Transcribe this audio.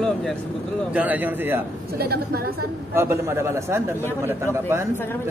Belum, jangan sebut dulu. Jangan sih ya. Sudah dapat balasan? Belum ada balasan dan belum ada tanggapan.